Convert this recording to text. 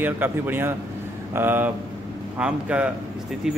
और काफ़ी बढ़िया फार्म का स्थिति भी।